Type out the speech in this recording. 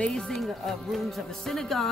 Amazing rooms of a synagogue.